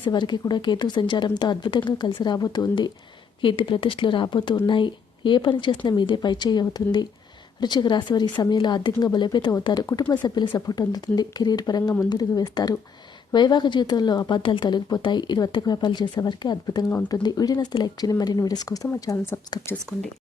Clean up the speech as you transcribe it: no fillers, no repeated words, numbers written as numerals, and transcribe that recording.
వారికి కూడా కేతు సంచారంతో అద్భుతంగా కలిసి రాబోతుంది. కీర్తి ప్రతిష్టలు రాబోతూ ఉన్నాయి. ఏ పని చేసినా మీదే పైచేయి అవుతుంది. వృశ్చిక రాశి వారి ఈ సమయంలో ఆర్థికంగా బలోపేతం అవుతారు. కుటుంబ సభ్యుల సపోర్ట్ అందుతుంది. కెరీర్ పరంగా ముందడుగు వేస్తారు. వైవాహిక జీవితంలో అబద్ధాలు తొలగిపోతాయి. ఇది వర్తక వ్యాపారాలు చేసేవారికి అద్భుతంగా ఉంటుంది. వీడియో నచ్చితే లైక్ చేయండి. మరిన్ని వీడియోస్ కోసం మా ఛానల్ సబ్స్క్రైబ్ చేసుకోండి.